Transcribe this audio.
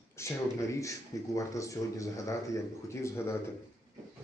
Ще одна річ, яку варто сьогодні згадати, я би хотів згадати.